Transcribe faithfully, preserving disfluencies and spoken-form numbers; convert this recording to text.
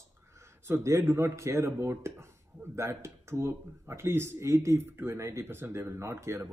So they do not care about that to at least eighty to ninety percent they will not care about.